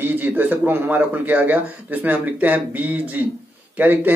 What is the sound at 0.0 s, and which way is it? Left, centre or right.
Speech, right.